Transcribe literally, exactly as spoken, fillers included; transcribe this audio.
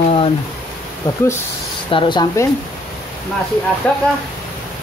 Bagus, taruh samping. Masih adakah?